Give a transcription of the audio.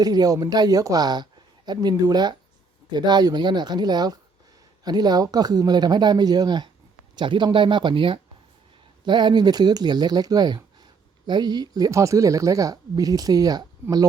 ทีเดียวมันได้เยอะกว่าแอดมินดูแล้วเสียดายอยู่เหมือนกันอ่ะครั้งที่แล้วก็คือมันเลยทำให้ได้ไม่เยอะไง จากที่ต้องได้มากกว่านี้ และแอดมินไปซื้อเหรียญเล็ก ๆ ด้วย และพอซื้อเหรียญเล็กๆอ่ะ BTC อ่ะมันลง